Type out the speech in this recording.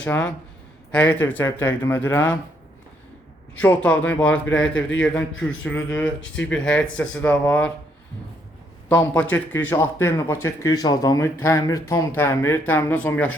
Yerləşən həyət evi çəkib təqdim edirəm. İki otaqdan ibarət bir həyət evidir. Yerdən kürsülüdür. Kiçik bir həyət hissəsi də var. Dam paket kirişi, atdelni paket kiriş adamı, təmir, tam təmir, təmirdən sonra.